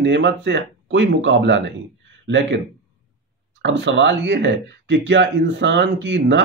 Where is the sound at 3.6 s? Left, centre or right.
Right.